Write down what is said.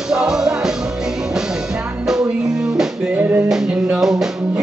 All I see, and I know you better than you know.